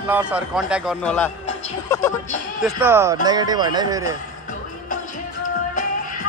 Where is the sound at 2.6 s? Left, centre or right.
Centre.